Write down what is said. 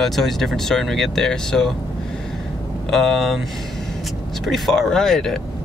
It's always a different story when we get there, so it's a pretty far ride.